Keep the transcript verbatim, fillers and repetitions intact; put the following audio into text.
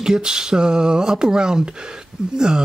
Gets uh, up around uh,